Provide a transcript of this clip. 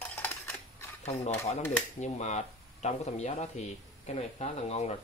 Không đòi hỏi lắm được, nhưng mà trong cái tầm giá đó thì cái này khá là ngon rồi.